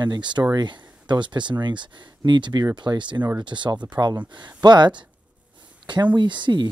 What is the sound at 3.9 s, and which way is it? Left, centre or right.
Speech, right.